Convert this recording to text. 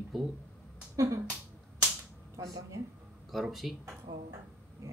Nipu. Contohnya? Korupsi. Oh.